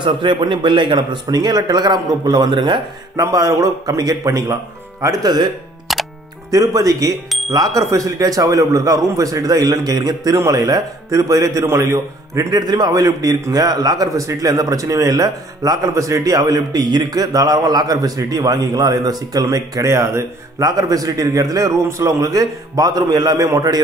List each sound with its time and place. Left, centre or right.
0.5 s a man's voice: right
3.2 s a man's voice: right
5.9 s music: centre
6.5 s a man's voice: right
12.5 s a man's voice: right
20.6 s a man's voice: right